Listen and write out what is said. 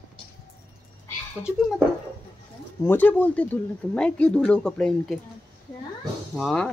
कुछ भी मतलब मुझे बोलते धुलने के, मैं क्यों धुलूं कपड़े इनके? हाँ।